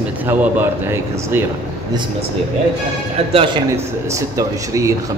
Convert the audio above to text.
هواء باردة هيك صغيرة، نسمة صغيرة، يعني تتعداش يعني 26.